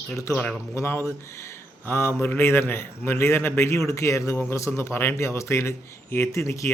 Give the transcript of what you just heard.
എടുത്തു പറയണം. മൂന്നാമത് മുരളീധരനെ ബലി കൊടുക്കുകയായിരുന്നു കോൺഗ്രസ് എന്ന് പറയേണ്ട അവസ്ഥയിൽ എത്തി നിൽക്കുക.